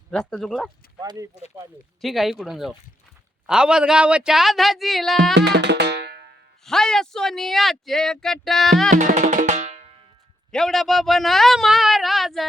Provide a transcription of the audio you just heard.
रस्ता चुकला. ठीक आहे, इकडून जाऊ. आवाज गावाच्या धाजीला हाय सोनियाचे कटा, एवढा बाबा महाराज.